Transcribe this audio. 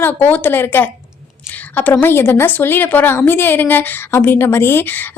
நான் கோவத்தில் இருக்கேன், அப்புறமா எதனா சொல்லிட போகிறேன், அமைதியாக இருங்க அப்படின்ற மாதிரி.